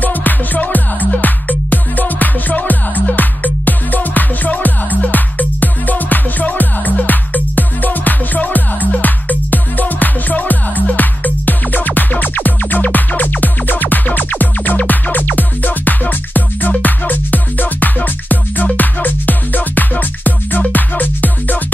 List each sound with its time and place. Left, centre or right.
0.0 s music: left